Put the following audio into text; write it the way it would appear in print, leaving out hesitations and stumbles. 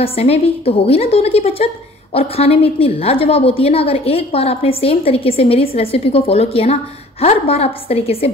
समय भी, तो हो गई ना दोनों की बचत। और खाने में इतनी लाजवाब होती है ना, अगर एक बार आपने सेम तरीके से मेरी इस रेसिपी को फॉलो किया ना, हर बार आप इस तरीके से।